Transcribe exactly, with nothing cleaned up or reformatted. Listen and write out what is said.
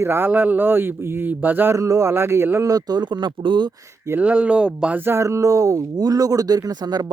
రాళ్ళల్లో ఈ ఈ బజారులో అలాగే ఇళ్లల్లో తోలుకున్నప్పుడు ఇళ్లల్లో, బజారులో, ఊళ్ళో కూడా దొరికిన సందర్భాలు.